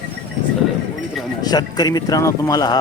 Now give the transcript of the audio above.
शेतकरी मित्रांनो, तुम्हाला हा.